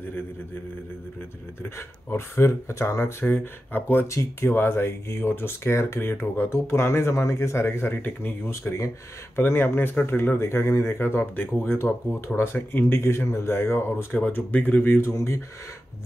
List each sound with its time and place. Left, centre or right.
1.6 s speech: left
8.5 s speech: left
9.4 s speech: left
14.1 s speech: left
15.0 s speech: left